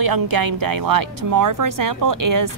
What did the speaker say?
On game day, like tomorrow, for example, is